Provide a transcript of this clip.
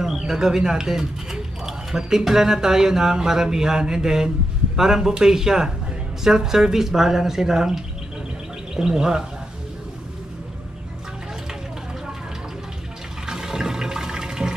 Gagawin natin. Magtimpla na tayo ng maramihan and then parang buffet siya. Self-service, bahala na silang kumuha.